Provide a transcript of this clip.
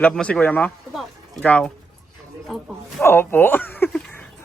Love mo si kuya mo? Opo. Ikaw? Opo. Opo.